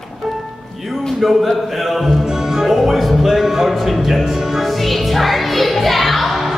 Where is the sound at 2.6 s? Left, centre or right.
Centre.